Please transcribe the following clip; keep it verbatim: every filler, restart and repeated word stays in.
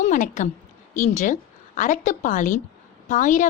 வணக்கம். இன்று அறத்துப்பாலின் பாயிர.